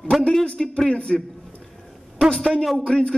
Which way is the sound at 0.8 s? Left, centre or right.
Left.